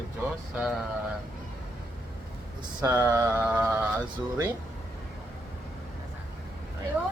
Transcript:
Sa Azzurri. Ayun.